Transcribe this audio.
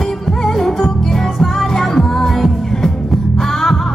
Dimmelo tu chi non sbaglia mai. Ah.